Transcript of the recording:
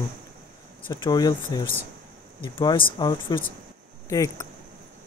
Sartorial flares. The boys' outfits take.